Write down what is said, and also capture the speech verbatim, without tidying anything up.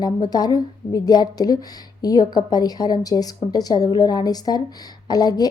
నమ్ముతారు. విద్యార్థులు ఈ యొక్క పరిహారం చేసుకుంటే చదువులో రాణిస్తారు. అలాగే.